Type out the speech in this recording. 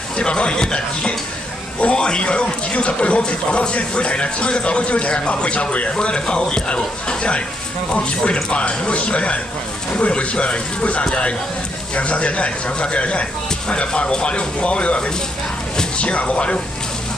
这大口鱼简单，直接。我鱼来讲，一两18块，这大口钱买台啦，这个大口这台100倍超过啊，我200块去来无？这样，我一尾200，你买400来，你买两尾400来，你买三只来，两三只来，两三只来，卖600、500、500了啊，给你，钱啊500了。